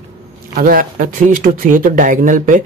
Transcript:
अगर 3:3 है तो डायगोनल पे।